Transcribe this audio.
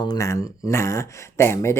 นั้นนะ แต่ไม่ได้